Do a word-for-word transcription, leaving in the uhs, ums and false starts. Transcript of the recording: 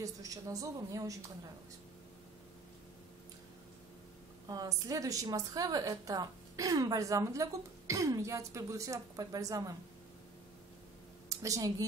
Действующее на зубы, мне очень понравилось. Следующий must-have — это бальзамы для губ. Я теперь буду всегда покупать бальзамы, точнее,